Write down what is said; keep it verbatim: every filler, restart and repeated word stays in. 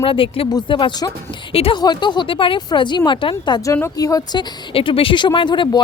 তোমরা দেখলে বুঝতে পারছো, এটা হয়তো হতে পারে ফ্রাজি মাটন, তার জন্য কি হচ্ছে একটু বেশি সময় ধরে।